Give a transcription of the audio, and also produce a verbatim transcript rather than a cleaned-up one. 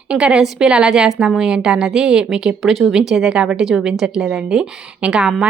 ఇంకా రెసిపీలు ఎలా చేస్తున్నాము ఏంటన్నది మీకు ఎప్పుడు చూపించేదే కాబట్టి చూపించట్లేదండి. ఇంకా అమ్మ.